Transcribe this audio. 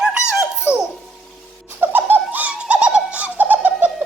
বোকাই হচ্ছি।